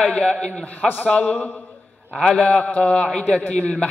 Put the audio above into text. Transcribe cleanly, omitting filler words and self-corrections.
إن حصل على قاعدة.